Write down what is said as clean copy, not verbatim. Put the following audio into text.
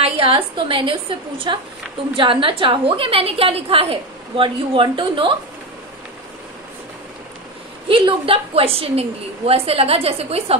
I asked, तो मैंने उससे पूछा, तुम जानना चाहोगे मैंने क्या लिखा है? What you want to know? He looked up questioningly. वो ऐसे लगा जैसे कोई।